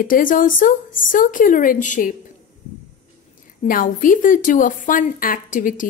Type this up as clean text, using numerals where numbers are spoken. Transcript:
It is also circular in shape. Now we will do a fun activity.